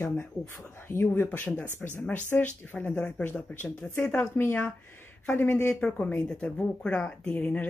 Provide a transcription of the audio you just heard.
Me uthull. Juve ju përshëndes përzemërsisht, ju falenderoj për çdo pëlqim të recetave të mia. Faleminderit për komentet e bukura, deri në.